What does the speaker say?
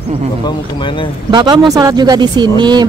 Bapak mau kemana? Bapak mau sholat juga di sini.